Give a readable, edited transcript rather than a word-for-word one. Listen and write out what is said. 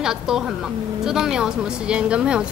都很忙，就都没有什么时间跟朋友。